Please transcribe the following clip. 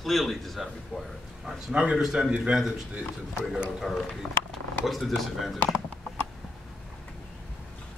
Clearly does not require it. All right, so now we understand the advantage to putting it out to RFP. What's the disadvantage?